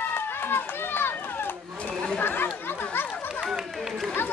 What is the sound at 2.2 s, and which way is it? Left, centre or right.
Speech, left.